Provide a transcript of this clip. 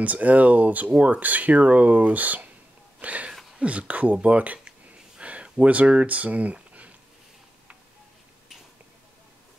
Elves, orcs, heroes. This is a cool book. Wizards and